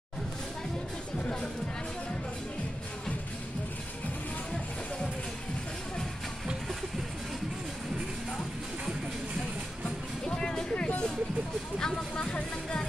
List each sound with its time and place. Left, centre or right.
10.2 s music: centre
11.8 s music: left